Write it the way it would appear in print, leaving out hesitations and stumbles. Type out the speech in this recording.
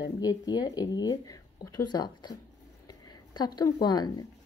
7-yə eləyir 36. Tapdım guanini.